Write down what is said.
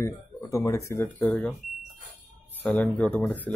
Automatic select करेगा, silent भी automatic select.